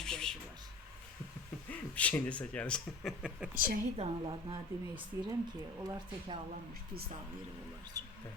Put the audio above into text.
Qoydular. Bir şey nəsə gəlir. Şəhid analarına demək istəyirəm ki, onlar tək ağlamır, biz də ağlayırıq onlar üçün.